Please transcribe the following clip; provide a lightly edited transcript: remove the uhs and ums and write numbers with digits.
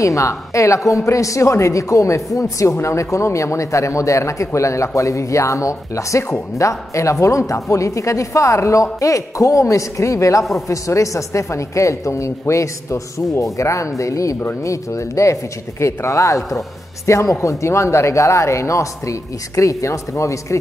Prima è la comprensione di come funziona un'economia monetaria moderna, che è quella nella quale viviamo. La seconda è la volontà politica di farlo. E come scrive la professoressa Stephanie Kelton in questo suo grande libro, Il mito del deficit, che tra l'altro stiamo continuando a regalare ai nostri iscritti, ai nostri nuovi iscritti.